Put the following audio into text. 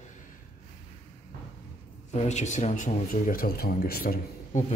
Və keçirəm sonuncu yataq otağını göstərim. Bu.